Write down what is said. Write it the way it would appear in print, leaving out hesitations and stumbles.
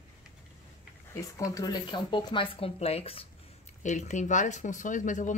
Esse controle aqui é um pouco mais complexo. Ele tem várias funções, mas eu vou